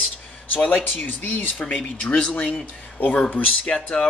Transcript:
So I like to use these for maybe drizzling over a bruschetta.